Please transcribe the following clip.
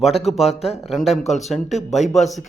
வடக்கு பார்த்த 2.75 சென்ட்டு பைபாஸுக்கு.